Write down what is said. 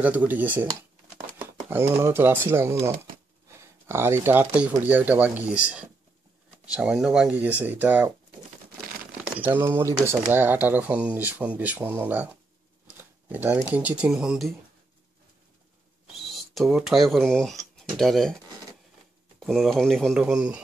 এটা তো গুটি গেছে, আমি মনে হয় তো রাখছিলাম মনে হয়। আর এটা আত থাকি পড়িয়া এটা ভাঙ্গি গেছে, সামান্য ভাঙ্গি গেছে। এটা নর্মালি বেচা যায় 18 পন, 19 পন, 20 পন ওলা। এটা আমি কিনছি 3 পন দি, তবুও ট্রাই করমু এটারে কোনো রকম নি 15 পন।